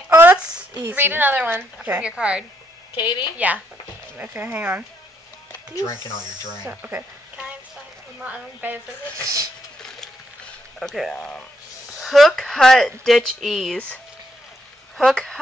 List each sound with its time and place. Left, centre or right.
0.1 s a sound: right
0.4 s a sound: centre
0.8 s a woman's voice: right
5.8 s speech: left
6.7 s speech: right
9.1 s speech: right
10.8 s speech: centre
12.0 s speech: centre
15.0 s speech: centre